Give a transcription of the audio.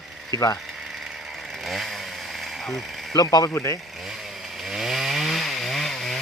คิดว่า ลมเป่าไปพุ่นเด้